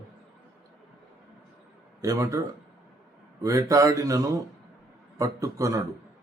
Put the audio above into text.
ఏమంటారు? వేటాడినను పట్టుకొనడు.